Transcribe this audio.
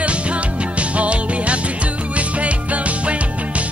Come. All we have to do is pave the way.